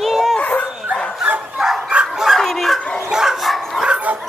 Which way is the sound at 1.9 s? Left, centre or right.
Centre.